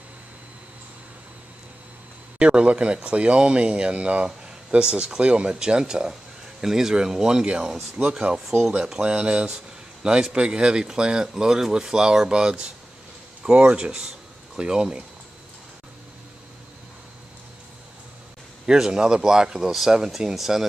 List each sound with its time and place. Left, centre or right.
2.3 s speech: centre
18.7 s speech: centre